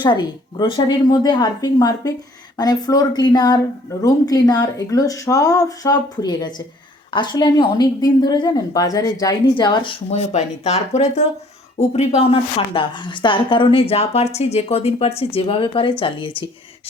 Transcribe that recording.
গ্রোসারির মধ্যে হারপিক মারপিক মানে floor cleaner, room cleaner, এগুলো সব সব ফুরিয়ে গেছে। আসলে আমি অনেক দিন ধরে জানেন বাজারে যাইনি, যাওয়ার সময়ও পাইনি। তারপরে তো উপরি পাওনা ঠান্ডা, তার কারণে যা পারছি, যে কদিন পারছি, যেভাবে পারে চালিয়েছি।